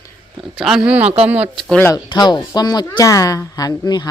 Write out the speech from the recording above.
Ob hnub no koj muaj, kuv lawm dhau, koj muaj cag heev.